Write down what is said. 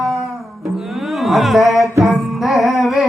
அந்த கந்த.